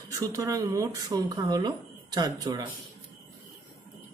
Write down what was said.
সুতরাং মোট সংখ্যা হলো 4 জোড়া।